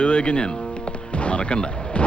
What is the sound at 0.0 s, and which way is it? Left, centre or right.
Music, left.